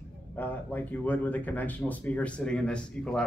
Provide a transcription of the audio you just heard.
like you would with a conventional speaker sitting in this Equilab